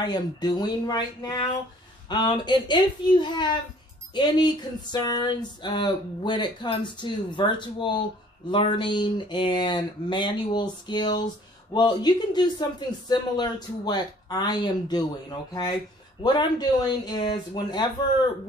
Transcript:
I am doing right now. And if you have any concerns when it comes to virtual learning and manual skills, well, you can do something similar to what I am doing, okay? What I'm doing is whenever